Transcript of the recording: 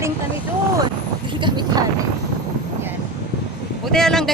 Galing kami doon. Doon kami galing. Yan. Buti na lang.